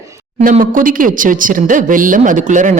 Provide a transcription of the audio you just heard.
நம்ம கொதிக்க வச்சிருந்த வெல்லம் அதுக்குள்ளார.